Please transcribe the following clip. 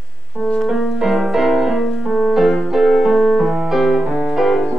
(no speech)